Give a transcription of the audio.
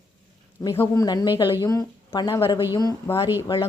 மிகவும் நன்மைகளையும் பண வரவையும் வாரி வழங்கும்.